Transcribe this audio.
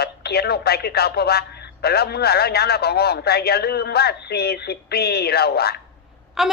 เขียนลงไปคือเก่า เพราะว่าลาวเมือลาวหยังลาวก็ฮ้องใส่ อย่าลืมว่า 40 ปี ลาวว่า เอาแม